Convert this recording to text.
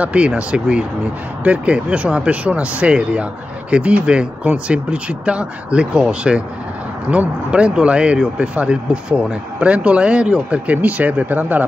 La pena seguirmi, perché io sono una persona seria che vive con semplicità le cose. Non prendo l'aereo per fare il buffone, prendo l'aereo perché mi serve per andare a